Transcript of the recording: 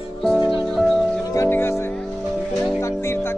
ঠিক আছে। তাকদীর।